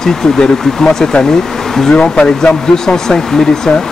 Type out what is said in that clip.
Des recrutements cette année, nous aurons par exemple 205 médecins.